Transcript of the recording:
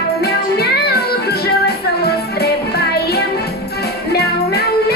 Мяу-мяу, дуже весело стрибаєм. Мяу-мяу.